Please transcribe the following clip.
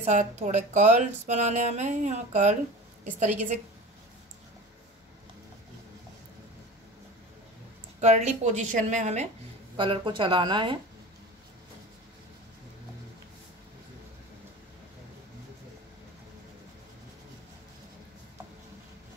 साथ थोड़े कर्ल्स बनाने हैं हमें। यहाँ कर्ल इस तरीके से कर्ली पोजीशन में हमें कलर को चलाना है।